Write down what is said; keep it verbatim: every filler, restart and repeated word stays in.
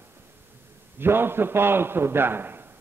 Joseph also died.